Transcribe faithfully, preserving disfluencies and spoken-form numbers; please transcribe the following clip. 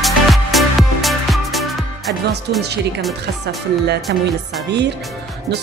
ادفانس تونس شركة متخصصة في التمويل الصغير.